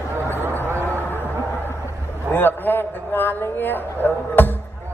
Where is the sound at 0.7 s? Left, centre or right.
Right.